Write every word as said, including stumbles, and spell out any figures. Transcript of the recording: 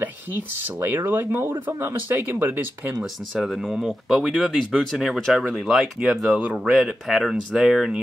The Heath Slater leg mold, if I'm not mistaken, but it is pinless instead of the normal. But we do have these boots in here, which I really like. You have the little red patterns there, and you